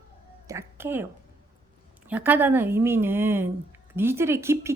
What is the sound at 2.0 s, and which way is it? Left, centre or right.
Speech, centre.